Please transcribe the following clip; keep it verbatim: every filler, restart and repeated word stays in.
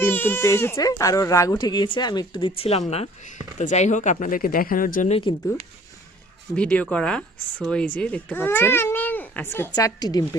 ডিম তুলতে এসেছে আর ওর রাগ উঠে গিয়েছে, আমি একটু দিচ্ছিলাম না। তো যাই হোক, আপনাদেরকে দেখানোর জন্যই কিন্তু ভিডিও করা। সো এই যে দেখতে পাচ্ছেন, আজকে চারটি ডিম।